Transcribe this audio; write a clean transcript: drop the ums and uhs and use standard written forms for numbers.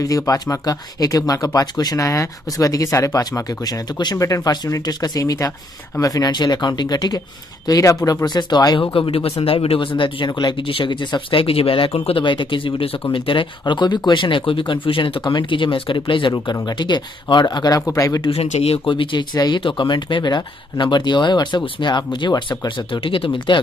देखिए 5 मार्क का, एक एक मार्क का 5 क्वेश्चन आया है। उसके बाद देखिए सारे 5 मार्क के क्वेश्चन है। तो question pattern first unit test का सेम ही था हमारे फाइनेंशियल अकाउंटिंग का, ठीक है। तो ये रहा पूरा प्रोसेस। तो I hope का वीडियो पसंद आए। वीडियो पसंद आए तो चैनल को लाइक कीजिए, शेयर कीजिए, सब्सक्राइब कीजिए, बेल आइकन को दबाइए ताकि इस वीडियो सबको मिलते रहे। और कोई भी क्वेश्चन है, कोई भी कंफ्यूजन है तो कमेंट कीजिए, मैं इसका रिप्लाई जरूर करूंगा, ठीक है। और अगर आपको प्राइवेट ट्यूशन चाहिए, कोई भी चीज चाहिए तो कमेंट में मेरा नंबर दिया हुआ है व्हाट्सअप, उसमें आप मुझे व्हाट्सअप कर सकते हो, ठीक है। तो मिलते हैं।